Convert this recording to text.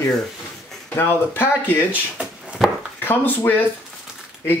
Here. Now the package comes with a